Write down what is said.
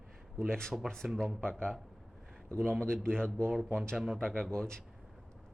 এগুলো 100% রং পাকা। এগুলো আমাদের 2 হাত বহর 55 টাকা গজ।